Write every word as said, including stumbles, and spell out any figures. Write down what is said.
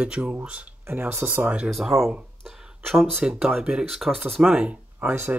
Individuals and our society as a whole. Trump said diabetics cost us money. I say.